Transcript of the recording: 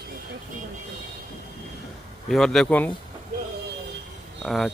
Viewer দেখুন।